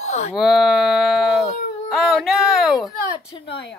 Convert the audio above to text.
Whoa. Oh no! That tonight.